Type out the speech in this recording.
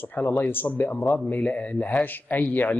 سبحان الله يصاب بأمراض ما لهاش اي علاج.